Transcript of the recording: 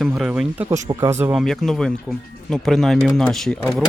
Гривень. Також показую вам як новинку. Ну, принаймні в нашій Аврорі.